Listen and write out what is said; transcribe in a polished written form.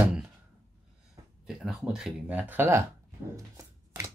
ואנחנו מתחילים מההתחלה.